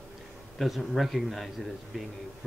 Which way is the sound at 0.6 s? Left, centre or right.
Centre.